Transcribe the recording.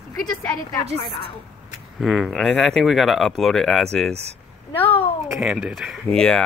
You could just edit that part out. I think we got to upload it as is. No. Candid. Yeah.